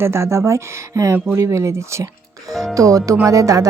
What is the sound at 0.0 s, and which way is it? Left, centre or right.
Speech, right.